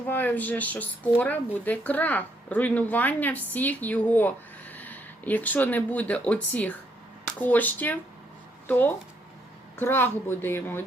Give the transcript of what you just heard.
Вже, що скоро буде крах, руйнування всіх його. Якщо не буде оцих коштів, то крах буде йому.